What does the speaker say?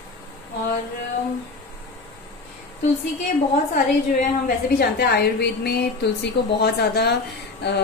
और तुलसी के बहुत सारे जो है, हम वैसे भी जानते हैं आयुर्वेद में तुलसी को बहुत ज़्यादा।